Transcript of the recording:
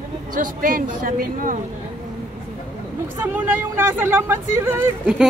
Suspense, sabihin mo. Buksan mo na yung nasa laman si Ray.